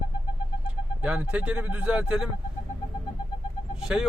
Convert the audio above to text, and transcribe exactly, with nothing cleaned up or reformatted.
Yani tekeri bir düzeltelim. Şey.